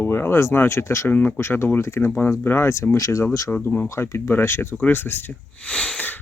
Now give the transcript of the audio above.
Але знаючи те, що він на кущах доволі таки непогано зберігається, ми ще залишили, думаємо, хай підбере ще цукристості.